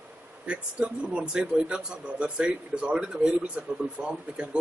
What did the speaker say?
X terms on one side, Y terms on the other side. It is already the variable separable form. We can go